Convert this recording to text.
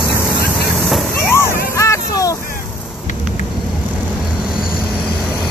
Axel!